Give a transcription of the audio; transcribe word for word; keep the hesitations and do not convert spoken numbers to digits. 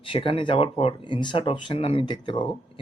সেখানে যাওয়ার পর ইনসার্ট অপশান আমি দেখতে পাবো।